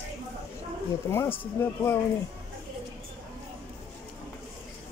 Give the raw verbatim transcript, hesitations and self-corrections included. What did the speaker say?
Это масло для плавания.